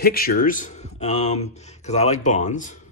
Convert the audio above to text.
Pictures, because I like Bonds.